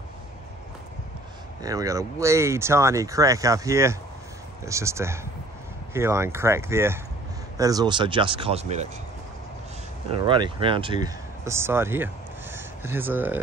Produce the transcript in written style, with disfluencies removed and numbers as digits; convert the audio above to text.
And we got a wee tiny crack up here. It's just a hairline crack there. That is also just cosmetic. Alrighty, round to this side here. It has a